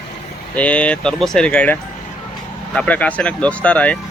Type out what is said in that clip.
તે તરબોસેરી કાઢ્યા. આપણે કાસે એક દોસ્તાર આયે.